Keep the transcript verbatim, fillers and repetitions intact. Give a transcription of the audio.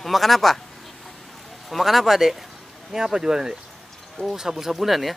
Mau makan apa? Mau makan apa, Dek? Ini apa jualan, Dek? Oh, sabun-sabunan ya.